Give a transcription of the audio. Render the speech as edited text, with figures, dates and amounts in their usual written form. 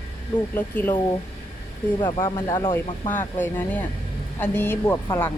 ลูกละกิโล คือแบบว่ามันอร่อยมากๆเลยนะเนี่ย อันนี้บวบฝรั่ง